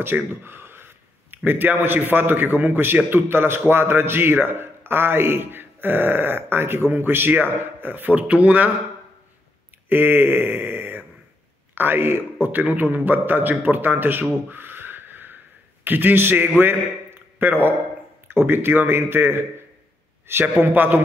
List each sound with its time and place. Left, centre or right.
0.0 s a man's voice: right
9.8 s a man's voice: right
14.5 s a sound: right
16.4 s a man's voice: right